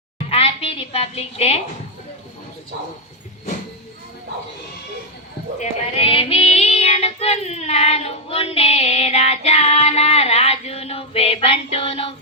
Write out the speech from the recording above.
Happy Republic Day. ఎవరేమి అనుకున్నా నువ్వుండే రాజా, నా రాజు నువ్వే, బంటు నువ్వే.